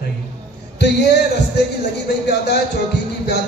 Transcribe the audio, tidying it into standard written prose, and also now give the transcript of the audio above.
तो ये रस्ते की लगी हुई प्यादा है, चौकी की प्यादा।